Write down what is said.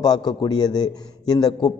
பார்க்கக்கூடியது. இந்த.